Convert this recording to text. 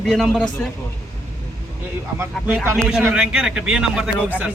BA number আছে। আমার আপনি কমিশনার র্যাঙ্কের একটা বিএ নাম্বার থাকে অফিসার।